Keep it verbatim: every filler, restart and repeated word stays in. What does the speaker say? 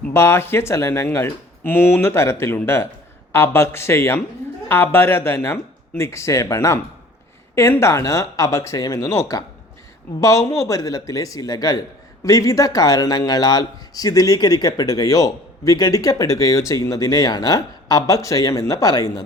ബാഹ്യചലനങ്ങൾ മൂന്ന് തരത്തിലുണ്ട്: അപക്ഷയം, അപരദനം, നിക്ഷേപണം. എന്താണ് അപക്ഷയം എന്ന് നോക്കാം. ഭൗമോപരിതലത്തിലെ ശിലകൾ വിവിധ കാരണങ്ങളാൽ ശിഥിലീകരിക്കപ്പെടുകയോ വിഘടിക്കപ്പെടുകയോ ചെയ്യുന്നതിനെയാണ് അപക്ഷയം എന്ന് പറയുന്നത്.